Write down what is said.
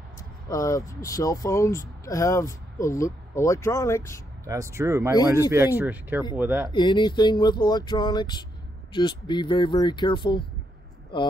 Cell phones have electronics. That's true. You might want to just be extra careful with that. Anything with electronics, just be very, very careful.